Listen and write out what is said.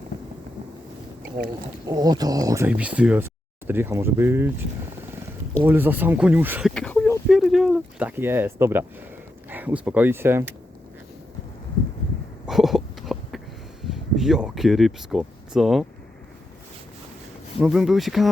O tak, zajebisty jest. Dycha może być. O, ale za sam koniuszek. O ja pierdzielę. Tak jest, dobra. Uspokoić się. O, tak. Jakie rybsko, co? No bym był ciekawy.